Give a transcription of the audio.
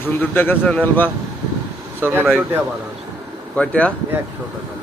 সুন্দর দেখাচ্ছেন এলবা সর্বনাই। 100 টাকা ভাড়া আছে। কয়টা? 100 টাকা।